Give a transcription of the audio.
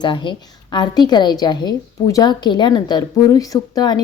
आहे, आरती करायची आहे. पूजा केल्यानंतर पुरुष सूक्त आणि